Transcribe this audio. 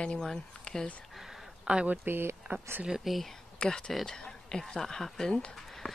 Anyone, because I would be absolutely gutted if that happened.